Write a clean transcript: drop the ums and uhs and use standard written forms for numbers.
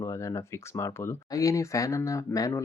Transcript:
ಅದನ್ನು ಫಿಕ್ಸ್ ಮಾಡ್ಬೋದು. ಹಾಗೇನೆ ಫ್ಯಾನನ್ನು ಮ್ಯಾನುವಲ್.